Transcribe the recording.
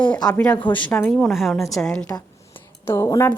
আবিরা ঘোষ নামেই মনে হয় ওনার চ্যানেলটা। তো ওনার।